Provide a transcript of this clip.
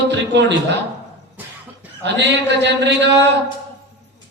ತ್ರಿಕೋಣಿಗ ಅನೇಕ ಜನರಿಗ.